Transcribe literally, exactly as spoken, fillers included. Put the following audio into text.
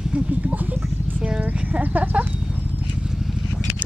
Here.